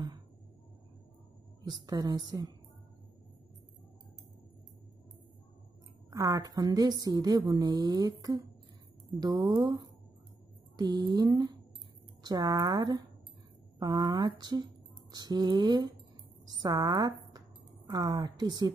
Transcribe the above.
इस तरह से 8 फंदे सीधे बुने। 1 2 3 4 5 6 7 8। इसी।